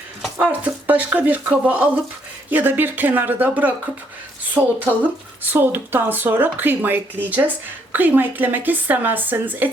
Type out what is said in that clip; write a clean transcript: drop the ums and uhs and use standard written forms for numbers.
Artık başka bir kaba alıp ya da bir kenarı da bırakıp soğutalım. Soğuduktan sonra kıyma ekleyeceğiz. Kıyma eklemek istemezseniz et